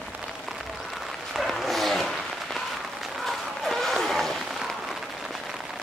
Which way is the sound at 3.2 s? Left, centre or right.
Centre.